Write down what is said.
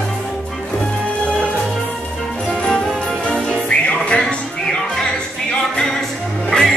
Be our guest, be our guest, be our guest.